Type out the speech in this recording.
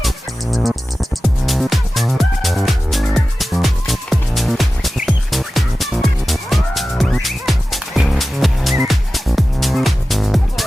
(no speech)